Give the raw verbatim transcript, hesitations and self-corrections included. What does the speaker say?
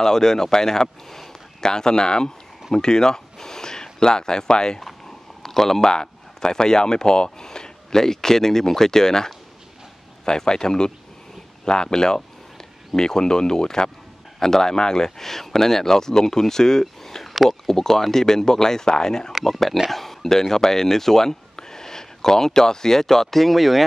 เราเดินออกไปนะครับ กลางสนามบางทีเนาะ ลากสายไฟ ก็ลำบากสายไฟยาวไม่พอ และอีกเคสหนึ่งที่ผมเคยเจอนะ สายไฟชำรุด ลากไปแล้ว มีคนโดนดูดครับอันตรายมากเลยเพราะฉะนั้นเนี่ยเราลงทุนซื้อพวกอุปกรณ์ที่เป็นพวกไร้สายเนี่ยบล็อกแบตเนี่ยเดินเข้าไปในสวน ของจอดเสียจอดทิ้งไว้อยู่เงี้ย